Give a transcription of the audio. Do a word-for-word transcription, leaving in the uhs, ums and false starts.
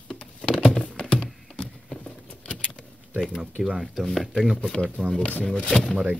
Tegnap kivágtam, mert tegnap akartam unboxingot, csak ma reggel.